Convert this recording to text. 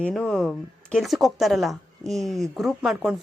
ಏನು ಕೆಲ್ಸಕ್ಕೆ ಹೋಗ್ತಾರಲ್ಲ, ಈ ಗ್ರೂಪ್ ಮಾಡ್ಕೊಂಡು.